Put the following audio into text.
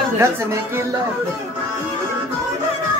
Let's make it love.